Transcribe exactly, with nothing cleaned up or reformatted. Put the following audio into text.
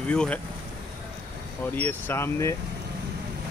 View है और ये सामने।